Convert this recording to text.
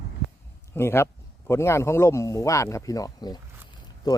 นี่ครับ ผลงานของล่มหมู่บ้านครับพี่น้องนี่